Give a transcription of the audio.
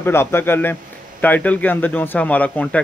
पर राब्ता कर लें। टाइटल के अंदर जो सा हमारा कॉन्टैक्ट।